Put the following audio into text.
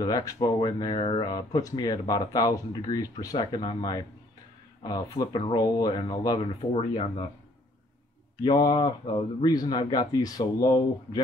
Of expo in there puts me at about 1,000 degrees per second on my flip and roll and 1140 on the yaw. The reason I've got these so low,